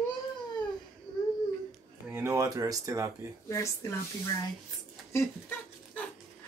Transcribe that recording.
And you know what? We're still happy. We're still happy, right?